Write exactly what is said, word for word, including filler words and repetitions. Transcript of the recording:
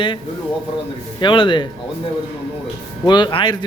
Lulu offer வந்திருக்கு. எவ்வளவு? ஒன்னே ஒரு நூறு. ஒரு ஆயிரத்தி.